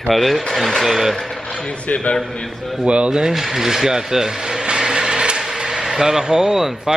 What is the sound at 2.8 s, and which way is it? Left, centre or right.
Speech, right.